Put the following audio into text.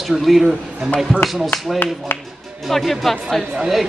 Leader and my personal slave on. You know, Pocket Busters.